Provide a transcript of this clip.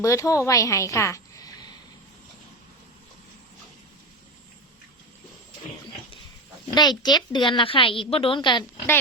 เบอร์โทรไว้ให้ค่ะ ได้7 เดือนละค่ะ อีกบ่โดนก็ได้